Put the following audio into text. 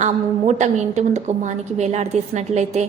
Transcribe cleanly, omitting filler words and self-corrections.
ఆ మూట మీ ఇంటి ముందు గుమ్మానికి వేలాడదీసినట్లయితే.